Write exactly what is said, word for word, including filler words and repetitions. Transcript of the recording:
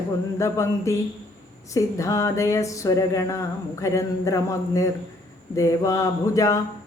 കുന്ദപംക്തി സിദ്ധാദയസ്വരഗണ മുഖരന്ധ്രമഗ്നിർ ദേവാഭുജ.